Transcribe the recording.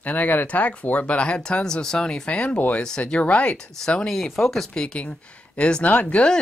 And I got attacked for it, but I had tons of Sony fanboys said, you're right, Sony focus peaking is not good.